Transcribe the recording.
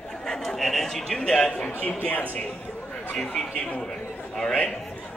And as you do that, you keep dancing, so your feet keep moving, all right?